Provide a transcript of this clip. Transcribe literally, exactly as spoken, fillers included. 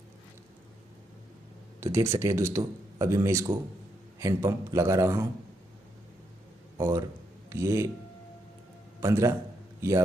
तो देख सकते हैं दोस्तों, अभी मैं इसको हैंडपम्प लगा रहा हूँ और ये पंद्रह या।